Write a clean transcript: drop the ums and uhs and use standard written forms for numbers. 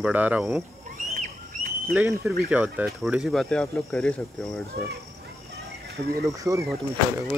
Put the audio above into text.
बढ़ा रहा हूँ, लेकिन फिर भी क्या होता है, थोड़ी सी बातें आप लोग कर ही सकते हो मेरे साथ। अब ये लोग शोर बहुत मचा रहे हैं, वो।